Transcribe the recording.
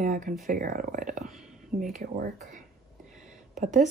I can figure out a way to make it work. But this